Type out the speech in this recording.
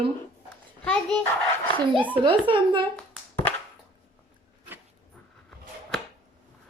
Hadi. Şimdi sıra sende.